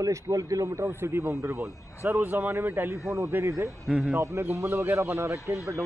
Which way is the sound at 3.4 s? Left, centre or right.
Right.